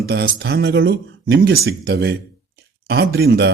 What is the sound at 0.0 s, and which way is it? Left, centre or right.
Speech, right.